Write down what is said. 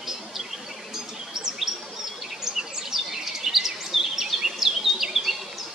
(no speech)